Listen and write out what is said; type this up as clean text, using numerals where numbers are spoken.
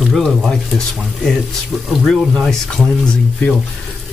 I really like this one. It's a real nice cleansing feel.